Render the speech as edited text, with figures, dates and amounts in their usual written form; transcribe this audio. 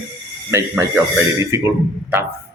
Make my job very difficult, tough.